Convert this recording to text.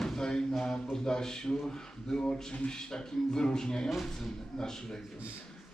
Tutaj na Podlasiu było czymś takim wyróżniającym nasz region.